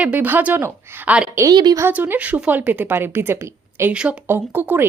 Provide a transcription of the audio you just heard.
বিভাজনও, আর এই বিভাজনের সুফল পেতে পারে বিজেপি। এইসব অঙ্ক করে।